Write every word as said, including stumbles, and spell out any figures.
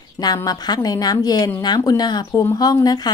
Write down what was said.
นำมาพักในน้ำเย็นน้ำอุณหภูมิห้องนะคะ